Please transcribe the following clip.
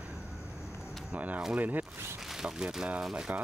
Loại nào cũng lên hết, đặc biệt là loại cá.